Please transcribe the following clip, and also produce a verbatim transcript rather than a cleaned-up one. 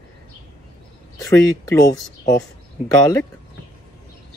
three cloves of garlic.